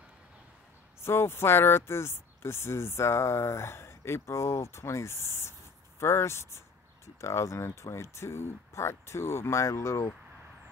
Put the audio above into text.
So, Flat Earthers, this is April 21st, 2022, part two of my little